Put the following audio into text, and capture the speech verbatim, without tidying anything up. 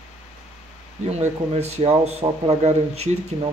E um E comercial só para garantir que não.